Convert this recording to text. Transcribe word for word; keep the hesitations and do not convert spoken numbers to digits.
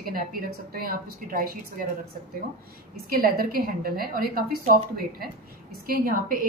Nappy रख सकते हो, यहाँ पे उसकी ड्राई शीट्स वगैरह रख सकते हो। इसके लेदर के हैंडल है और ये काफ़ी सॉफ्ट वेट है। इसके यहाँ पे।